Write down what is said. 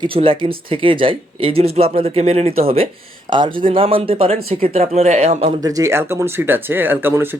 কিছু ল্যাকিংস থেকেই যায়। এই জিনিসগুলো আপনাদেরকে মেনে নিতে হবে। আর যদি না মানতে পারেন সেক্ষেত্রে আপনারা আমাদের যে অ্যালকামন শিট আছে, অ্যালকামন শিট।